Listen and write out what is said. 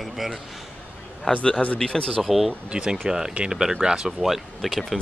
The better. Has the defense as a whole, do you think, gained a better grasp of what the Kiffin